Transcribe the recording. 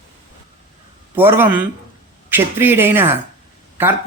పూర్వం క్షత్రియుడైన.